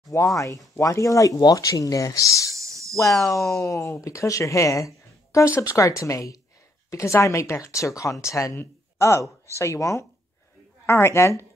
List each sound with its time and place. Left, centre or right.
0.1 s speech: left
2.5 s a sound: right
3.3 s speech: left